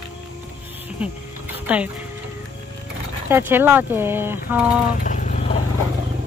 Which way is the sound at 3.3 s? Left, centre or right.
Centre.